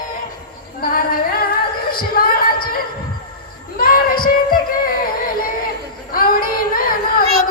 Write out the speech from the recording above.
12व्या दिवशी बाळाचे बारशेत केले, आवडीनं नाव.